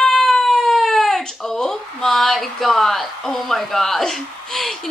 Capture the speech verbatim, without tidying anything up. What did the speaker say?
Merch! Oh my god. Oh my god. You